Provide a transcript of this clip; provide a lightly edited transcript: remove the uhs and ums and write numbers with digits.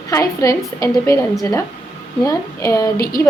Hi friends, എന്റെ പേര് അഞ്ജന. ഞാൻ ഈ